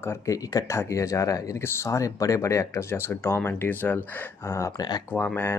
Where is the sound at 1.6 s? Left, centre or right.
Left.